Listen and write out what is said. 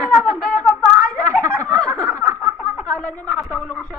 Naman ganyan pa pa. Akala niya nakatulong siya.